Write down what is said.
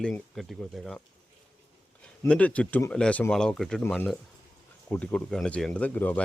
കെട്ടിക്കൊടുത്തേക്കണം. എന്നിട്ട് ചുറ്റും ലേശം വളമൊക്കെ ഇട്ടിട്ട് മണ്ണ് കൂട്ടി കൊടുക്കുകയാണ് ചെയ്യേണ്ടത്. ഗ്രോ.